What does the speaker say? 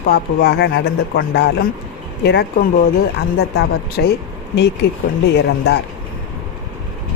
பாப்புவாக நடந்து கொண்டாலும் இறக்கும்போது அந்த தவற்றை நீக்கிக் கொண்டு இறந்தார்.